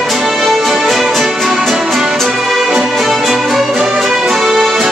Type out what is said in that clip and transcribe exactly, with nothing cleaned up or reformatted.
(no speech)